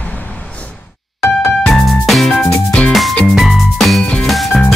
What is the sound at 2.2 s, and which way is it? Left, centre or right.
Music, centre.